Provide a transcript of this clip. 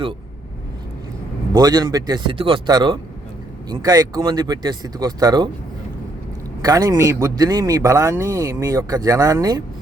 భోజనం పెట్టే స్థితికి వస్తారు, ఇంకా ఎక్కువ మంది పెట్టే స్థితికి వస్తారు. కానీ మీ బుద్ధిని, మీ బలాన్ని, మీ యొక్క జనాన్ని.